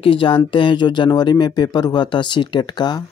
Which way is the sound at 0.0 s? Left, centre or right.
Left.